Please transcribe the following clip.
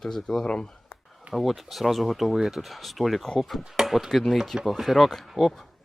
За килограмм. А вот сразу готовый этот столик, хоп, откидний, типа херак, оп.